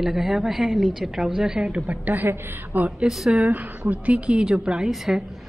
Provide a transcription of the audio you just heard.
लगाया हुआ है, नीचे ट्राउज़र है, दुपट्टा है। और इस कुर्ती की जो प्राइस है।